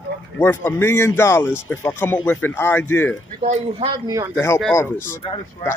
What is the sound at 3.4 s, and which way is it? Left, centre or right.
Speech, right.